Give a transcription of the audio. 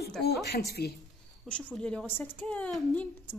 وطحنت فيه. وشوفوا لي les recettes كاملين.